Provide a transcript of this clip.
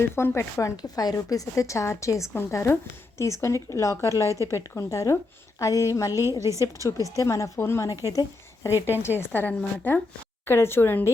Cell phone పెట్టుకోవడానికి 5 rupees అయితే charge చేసుకుంటారు. తీసుకొని లాకర్లో అయితే పెట్టుకుంటారు. అది మళ్ళీ రిసిప్ట్ చూపిస్తే మన ఫోన్ మనకైతే రిటర్న్ చేస్తారనమాట. ఇక్కడ చూడండి.